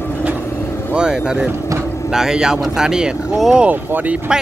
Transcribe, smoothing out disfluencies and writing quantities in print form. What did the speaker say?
โอ้ย ถ้าได้ดากให้ยาวเหมือนซานี่ โอ้ พอดีเป๊ะ